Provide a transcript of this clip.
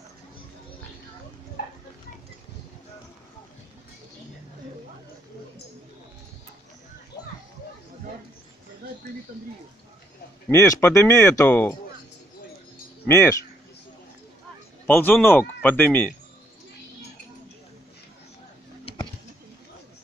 Миш, подыми эту. Миш, ползунок подыми.